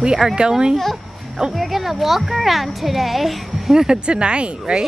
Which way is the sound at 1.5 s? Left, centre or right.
Centre.